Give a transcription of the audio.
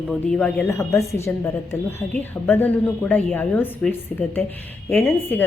ಇವಾಗೆಲ್ಲ ಹಬ್ಬದ ಸೀಸನ್ ಬರುತ್ತಲ್ವ, ಹಾಗೆ ಹಬ್ಬದಲ್ಲೂ ಕೂಡ ಯಾವ್ಯಾವ ಸ್ವೀಟ್ಸ್ ಸಿಗುತ್ತೆ, ಏನೇನು ಸಿಗುತ್ತೆ.